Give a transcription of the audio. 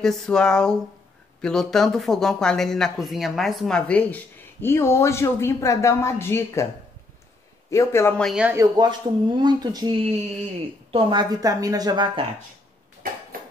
Pessoal, pilotando o fogão com a Lene na cozinha mais uma vez. E hoje eu vim para dar uma dica. Eu, pela manhã, eu gosto muito de tomar vitamina de abacate.